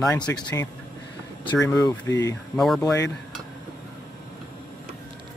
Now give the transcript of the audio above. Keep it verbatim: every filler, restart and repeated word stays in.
nine sixteenths to remove the mower blade.